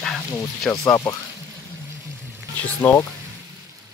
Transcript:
Ну вот сейчас запах. Чеснок.